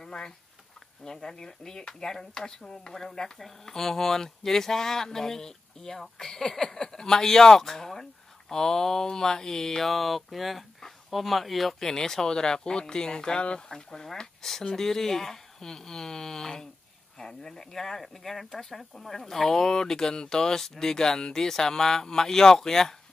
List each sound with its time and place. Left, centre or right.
0.0 s a sound: centre
1.0 s speech: centre
11.9 s speech: centre